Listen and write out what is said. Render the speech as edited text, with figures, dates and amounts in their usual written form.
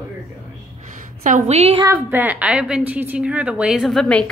So I've been teaching her the ways of the makeup.